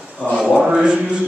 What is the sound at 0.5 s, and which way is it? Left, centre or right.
Chant, centre.